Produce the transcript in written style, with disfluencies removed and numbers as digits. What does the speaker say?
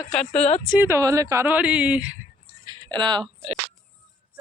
কাটতে যাচ্ছি তো বলে কার বাড়ি এরা।